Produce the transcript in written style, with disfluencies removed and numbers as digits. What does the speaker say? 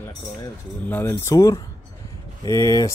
La del sur.